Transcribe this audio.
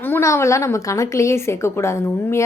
யமுனாவெல்லாம் நம்ம கணக்குலேயே சேர்க்கக்கூடாதுங்க. உண்மையாக.